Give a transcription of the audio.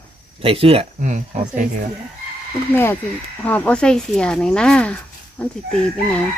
ใส่เสื้อ หอบใส่เสื้อ คุณแม่สิหอบเอาใส่เสียนี่นะมันสิตีเป็นหยัง